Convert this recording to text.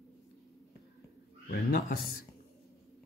وعندنا AC.